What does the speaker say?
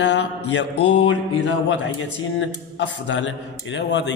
يؤول إلى وضعية أفضل، إلى وضعية.